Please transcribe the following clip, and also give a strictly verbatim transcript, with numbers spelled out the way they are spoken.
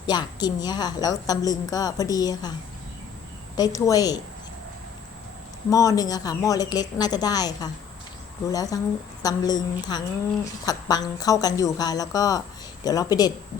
อยากกินเงี้ยค่ะ แล้วตำลึงก็พอดีค่ะ ได้ถ้วย หม้อหนึ่งอะค่ะ หม้อเล็กๆ น่าจะได้ค่ะ ดูแล้วทั้งตำลึงทั้งผักปังเข้ากันอยู่ค่ะ แล้วก็เดี๋ยวเราไปเด็ด